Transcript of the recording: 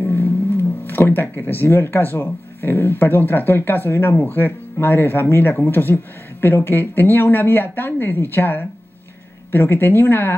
Cuenta que recibió el caso, trató el caso de una mujer, madre de familia, con muchos hijos, pero que tenía una vida tan desdichada, pero que tenía una